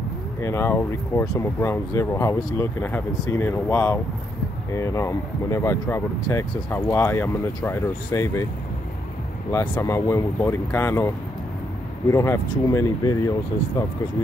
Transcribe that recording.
And I'll record some of Ground Zero, how it's looking. I haven't seen it in a while. And whenever I travel to Texas, Hawaii, I'm gonna try to save it. Last time I went with Borincano, we don't have too many videos and stuff because we